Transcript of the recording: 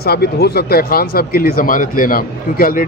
साबित हो सकता है खान साहब के लिए ज़मानत लेना, क्योंकि ऑलरेडी।